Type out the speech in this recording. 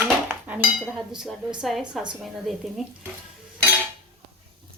आणि इकडं हा दुसरा डोसा आहे, सासूबाईंना देते मी.